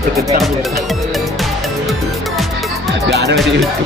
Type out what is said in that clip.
Bergetar, Bu. Gak ada di YouTube.